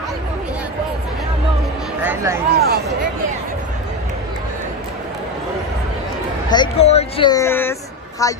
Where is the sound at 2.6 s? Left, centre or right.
Right.